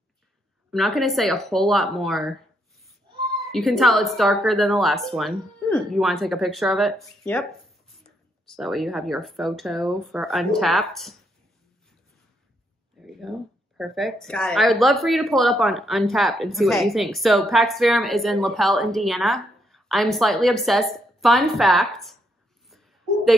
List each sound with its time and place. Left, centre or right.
0.7 s speech: centre
3.5 s speech: centre
8.5 s speech: centre
13.0 s a sound: centre
13.7 s speech: centre
22.7 s a sound: centre